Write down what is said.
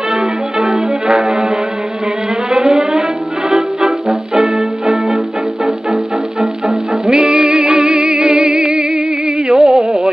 みよ。